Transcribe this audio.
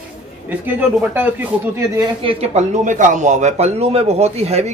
इसके जो दुपट्टा है उसकी खुसूसियत ये है कि इसके पल्लू में काम हुआ हुआ है। पल्लू में बहुत ही हैवी।